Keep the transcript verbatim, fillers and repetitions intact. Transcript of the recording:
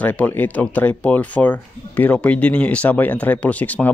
Triple eight o triple four. Pero pwede ninyo isabay ang triple six mga.